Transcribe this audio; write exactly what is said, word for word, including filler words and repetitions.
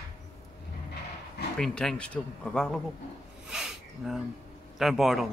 Bintang still available. Um, don't buy it on